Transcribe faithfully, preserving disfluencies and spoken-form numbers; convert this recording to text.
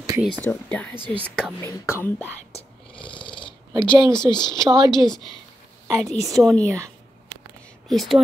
Prehistoric dinosaurs come in combat. Majungasaurus charges at Estonia. The Estonian.